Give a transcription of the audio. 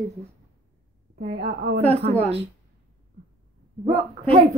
Okay, I want to punch. First one. Rock, paper,